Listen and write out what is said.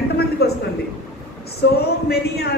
ఎంతమందికి వస్తుంది? So many.